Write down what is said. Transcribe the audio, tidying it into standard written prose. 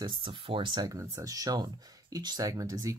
Consists of four segments as shown. Each segment is equal.